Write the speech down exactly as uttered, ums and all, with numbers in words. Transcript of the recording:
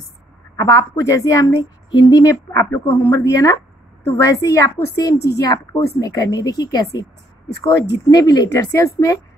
अब आपको जैसे हमने हिंदी में आप लोग को होमवर्क दिया ना, तो वैसे ही आपको सेम चीज़ें आपको इसमें करनी है। देखिए कैसे इसको जितने भी लेटर्स हैं उसमें।